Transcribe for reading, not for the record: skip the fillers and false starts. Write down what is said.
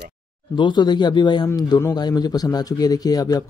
दोस्तों देखिए अभी भाई हम दोनों गाय मुझे पसंद आ चुकी है। देखिए अभी आपको।